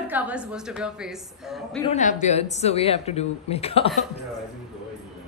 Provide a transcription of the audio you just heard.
Covers most of your face. We don't have beards, so we have to do makeup. Yeah, I didn't go anywhere.